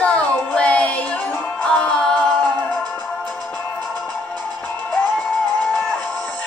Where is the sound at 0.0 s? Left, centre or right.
Centre.